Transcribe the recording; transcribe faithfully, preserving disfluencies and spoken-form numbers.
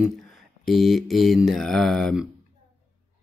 In, in um,